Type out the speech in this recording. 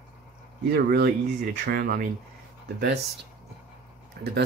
These are really easy to trim. I mean, the best